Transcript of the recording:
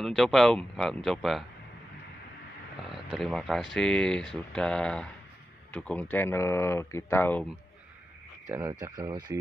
Mencoba Om, selamat mencoba. Terima kasih sudah dukung channel kita Om, channel Jagal Wesi.